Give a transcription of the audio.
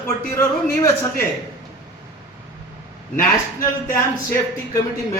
ಕೊಟ್ಟಿರೋರು ನೀವೇ ಸರಿ. National dam safety committee.